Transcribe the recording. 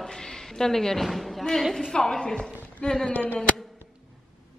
Där lägger jag in. Nej, fy fan vad äckligt. Nej, nej, nej, nej, nej.